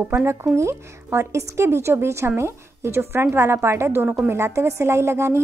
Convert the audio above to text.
Open रखूंगी और इसके बीचों बीच हमें ये जो फ्रंट वाला पार्ट है दोनों को मिलाते हुए सिलाई लगानी।